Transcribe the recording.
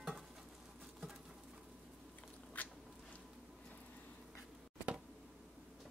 (no speech)